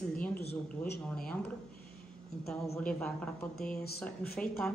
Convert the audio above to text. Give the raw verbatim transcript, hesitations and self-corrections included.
Lindos ou dois, não lembro. Então, eu vou levar para poder só enfeitar.